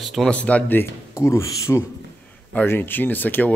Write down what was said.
Estou na cidade de Curuçu, Argentina. Esse aqui é o